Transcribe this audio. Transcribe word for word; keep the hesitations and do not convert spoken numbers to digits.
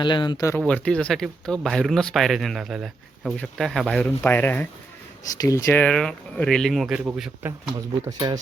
आल्यानंतर वरती जासाठी फक्त बाहेरूनच पायऱ्या देण्यात आल्या. बघू शकता, ह्या बाहेरून पायऱ्या आहे. स्टीलच्या रेलिंग वगैरे बघू शकता, मजबूत अशा.